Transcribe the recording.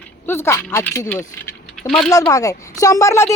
तूच का आजची दिवस. ते मधलाच भाग आहे. 100ला.